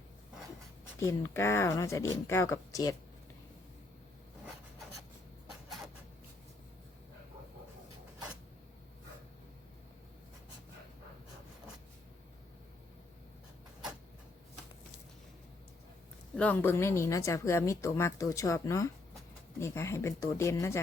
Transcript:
เด่น9เนาะจะเด่น9กับ7ลองเบิ่งในนี้เนาะจ้ะเพื่อมีตัวมักตัวชอบเนาะ นี่ก็ให้เป็นตัวเด่นเนาะจ้ะ